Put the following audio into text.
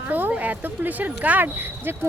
তো এত পুলিশের গার্ড যে।